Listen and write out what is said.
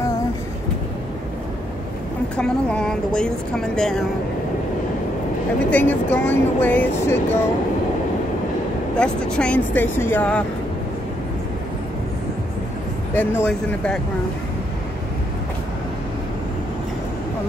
I'm coming along. The weight is coming down. Everything is going the way it should go. That's the train station, y'all. That noise in the background. Oh,